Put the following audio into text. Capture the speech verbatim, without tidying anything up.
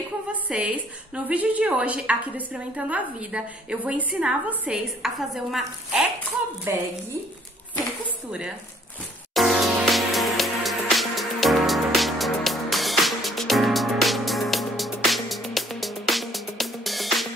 Com vocês? No vídeo de hoje, aqui do Experimentando a Vida, eu vou ensinar vocês a fazer uma eco bag sem costura.